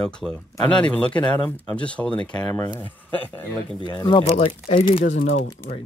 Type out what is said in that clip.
No clue. I'm not even looking at him. I'm just holding the camera and looking behind the camera. No, but like AJ doesn't know right.